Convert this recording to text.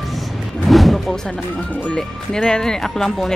Proposal lang ako uli. Nire-react lang po.